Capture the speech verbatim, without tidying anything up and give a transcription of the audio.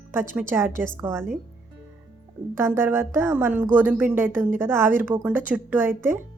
పచ్చిమిర్చి యాడ్ చేసుకోవాలి. దాని తర్వాత మనం గోధుమ పిండి అయితే ఉంది కదా, ఆవిరిపోకుండా చుట్టూ అయితే.